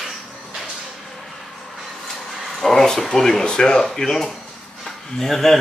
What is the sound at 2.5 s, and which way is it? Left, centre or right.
Speech, centre.